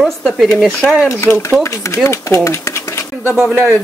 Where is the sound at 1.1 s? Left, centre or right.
Left.